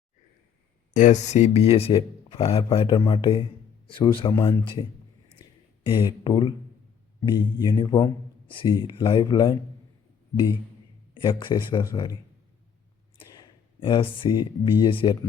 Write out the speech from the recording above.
SCBA set fire fighter માટે શું સમાન છે? A tool, B uniform, C life line, D accessory. SCBA set.